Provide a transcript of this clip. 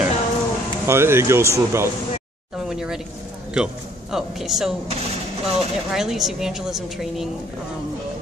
It goes for about. Tell me when you're ready. Go. Oh, okay. So, well, at Riley's evangelism training,